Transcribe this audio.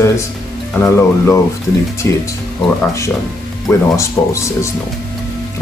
Says and allow love to dictate our action when our spouse says no.